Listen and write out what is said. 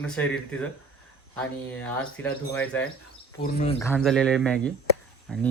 शरीर तिचं. आणि आज तिला धुवायचं आहे, पूर्ण घाण झालेलं आहे मॅगी. आणि.